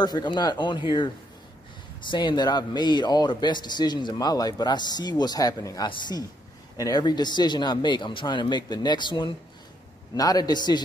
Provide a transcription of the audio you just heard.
Perfect. I'm not on here saying that I've made all the best decisions in my life, but I see what's happening. I see. And every decision I make, I'm trying to make the next one not a decision.